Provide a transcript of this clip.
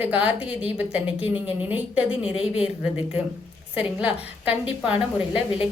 இந்த கார்த்திகை தீபத்தன்னைக்கு நீங்கள் நினைத்தது நிறைவேறுறதுக்கு, சரிங்களா, கண்டிப்பான முறையில்.